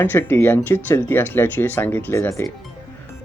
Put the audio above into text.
शेट्टी यांचीच चलती असल्याचे सांगितले जाते.